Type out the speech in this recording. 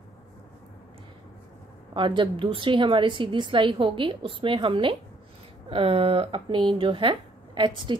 और जब दूसरी हमारी सीधी सिलाई होगी उसमें हमने अपनी जो है एच स्टिच।